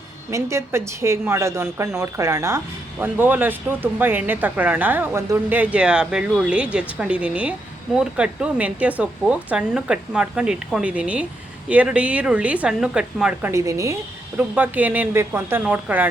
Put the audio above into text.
ಮೆಂತ್ಯದ ಪಜ್ಜಿ ಹೇಗೆ ಮಾಡೋದು ಅಂದ್ಕೊಂಡು ನೋಡ್ಕೊಳ್ಳೋಣ. ಒಂದು ಬೌಲಷ್ಟು ತುಂಬ ಎಣ್ಣೆ ತಗೊಳ್ಳೋಣ. ಒಂದು ಉಂಡೆ ಬೆಳ್ಳುಳ್ಳಿ ಜಜ್ಕೊಂಡಿದ್ದೀನಿ. 3 ಕಟ್ಟು ಮೆಂತ್ಯ ಸೊಪ್ಪು ಸಣ್ಣ ಕಟ್ ಮಾಡ್ಕೊಂಡು ಇಟ್ಕೊಂಡಿದ್ದೀನಿ. 2 ಈರುಳ್ಳಿ ಸಣ್ಣ ಕಟ್ ಮಾಡ್ಕೊಂಡಿದ್ದೀನಿ. ರುಬ್ಬಕ್ಕೆ ಏನೇನು ಬೇಕು ಅಂತ ನೋಡ್ಕೊಳ್ಳೋಣ.